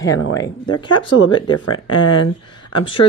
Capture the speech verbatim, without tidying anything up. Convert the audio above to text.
Panaway. Their cap's a little bit different, and I'm sure